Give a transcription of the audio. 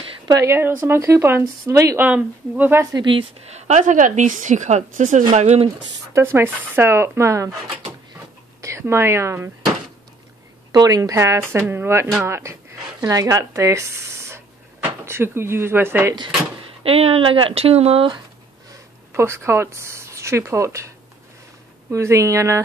But yeah, those are my coupons. Wait, with recipes. I also got these two cards. This is my room. That's my cell, my boarding pass and whatnot. And I got this to use with it. And I got two more postcards, Shreveport, Louisiana.